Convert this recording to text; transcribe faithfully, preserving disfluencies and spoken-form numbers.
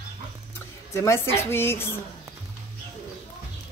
Did my six weeks.